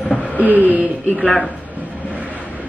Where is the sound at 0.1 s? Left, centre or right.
Left.